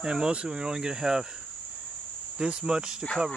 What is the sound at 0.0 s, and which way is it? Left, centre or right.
Speech, centre.